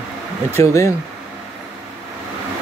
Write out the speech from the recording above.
Until then.